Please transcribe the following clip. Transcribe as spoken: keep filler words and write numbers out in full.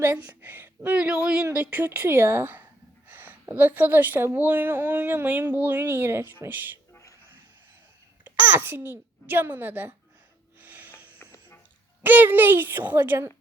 Ben. Böyle oyun da kötü ya. Arkadaşlar, bu oyunu oynamayın. Bu oyun iğrençmiş. Aa, senin camına da. Devleyi sokacağım.